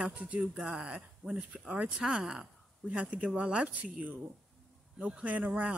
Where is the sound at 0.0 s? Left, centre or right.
Centre.